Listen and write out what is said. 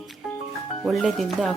ಒಳ್ಳೆದಿಂದ.